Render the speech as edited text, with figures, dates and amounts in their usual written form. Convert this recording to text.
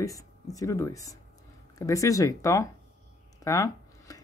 E tiro dois. Fica desse jeito, ó, tá?